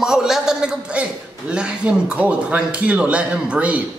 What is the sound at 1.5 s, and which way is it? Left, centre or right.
A man's voice, centre.